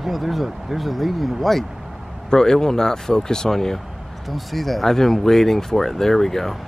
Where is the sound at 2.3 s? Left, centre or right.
Centre.